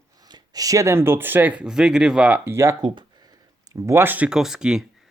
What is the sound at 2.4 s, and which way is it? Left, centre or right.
Speech, right.